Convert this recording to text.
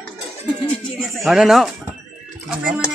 Ano no? Open mo na.